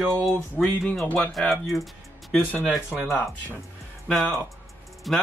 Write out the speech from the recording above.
Reading, or what have you, it's an excellent option. Now